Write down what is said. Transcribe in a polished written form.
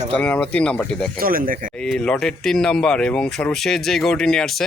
চলেন আমরা 3 নাম্বারটি দেখাই। চলেন দেখাই। এই লটের 3 নাম্বার এবং সর্বশেষ যে গরুটি নিয়ে আসছে।